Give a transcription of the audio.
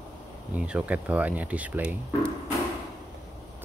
Ini soket bawaannya display.